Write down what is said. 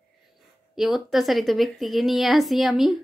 এই অত্যাচারিত ব্যক্তিকে নিয়ে আসি আমি।